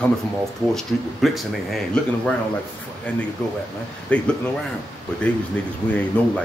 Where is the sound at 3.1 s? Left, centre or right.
Centre.